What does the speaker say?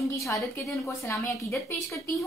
उनकी शहादत के दिन उनको सलाम अकीदत पेश करती हूँ।